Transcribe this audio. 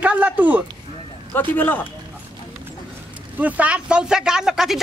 निकल तू। कथी भेल? तू 700 से गांव में कथी?